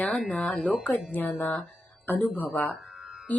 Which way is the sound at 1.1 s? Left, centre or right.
Left.